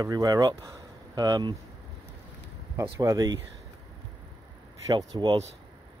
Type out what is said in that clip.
Everywhere up. That's where the shelter was.